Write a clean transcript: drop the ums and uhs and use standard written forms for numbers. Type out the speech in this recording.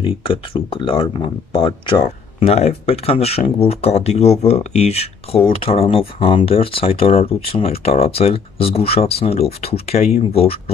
Կտրուկ լարման պատճառ։ Նաև պետք է նշենք, որ Կադիրովը իր խորհրդարանով հանդերձ հայտարարություն էր տարածել, զգուշացնելով Թուրքիային, որ